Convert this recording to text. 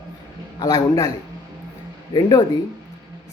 అలా ఉండాలి. రెండోది.